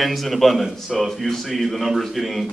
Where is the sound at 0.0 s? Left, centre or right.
Centre.